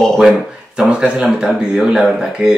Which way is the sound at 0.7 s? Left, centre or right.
Centre.